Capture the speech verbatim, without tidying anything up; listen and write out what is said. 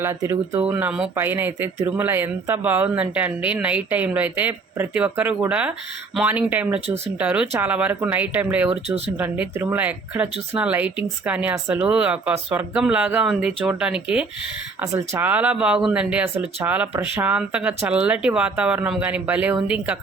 అలా తిరుగుతూ ఉన్నాము. పైన అయితే తిరుమల ఎంత బాగుందంటే అండి, నైట్ టైంలో అయితే ప్రతి ఒక్కరు కూడా మార్నింగ్ టైంలో చూసుంటారు, చాలా వరకు నైట్ టైంలో ఎవరు చూసుంటారండి. తిరుమల ఎక్కడ చూసినా లైటింగ్స్ కానీ అసలు ఒక స్వర్గం లాగా ఉంది చూడటానికి. అసలు చాలా బాగుందండి. అసలు చాలా ప్రశాంతంగా చల్లటి వాతావరణం కానీ భలే ఉంది. ఇంకా.